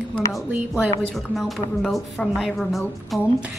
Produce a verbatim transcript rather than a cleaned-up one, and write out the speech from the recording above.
Remotely. Well, I always work remote, but remote from my remote home.